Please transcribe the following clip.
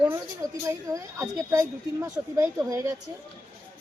15 দিন অতিবাহিত হয়ে আজকে প্রায় 2-3 মাস অতিবাহিত হয়ে গেছে।